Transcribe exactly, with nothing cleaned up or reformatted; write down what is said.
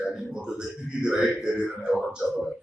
కానీ ఒక వ్యక్తికి ఇది రైట్ కెరీర్ అని ఎవరు చెప్పలేరు.